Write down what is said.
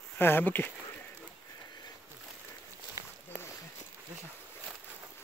Buki.